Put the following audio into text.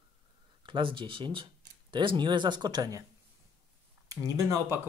Class 10 to jest miłe zaskoczenie. Niby na opakowaniu.